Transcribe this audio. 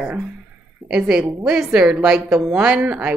Is a lizard like the one I